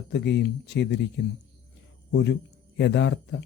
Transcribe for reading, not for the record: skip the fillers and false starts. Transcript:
നടത്തുകയും ചെയ്തിരിക്കുന്നു. ഒരു യഥാർത്ഥ.